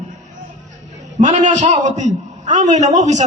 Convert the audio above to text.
মাননীয় সভাপতি, আমি হইলাম অফিসার।